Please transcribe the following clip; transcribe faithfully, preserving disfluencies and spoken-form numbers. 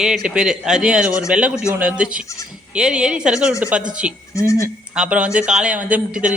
ஏழு எட்டு பேர். அதையும் அது ஒரு வெள்ளைக்குட்டி ஒன்று இருந்துச்சு. ஏறி ஏறி சறுக்கல் விட்டு பார்த்துச்சு. ம் அப்புறம் வந்து காளையன் வந்து முட்டி தள்ளி.